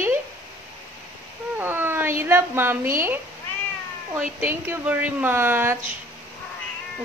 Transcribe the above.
Oh, you love mommy? Oh, thank you very much.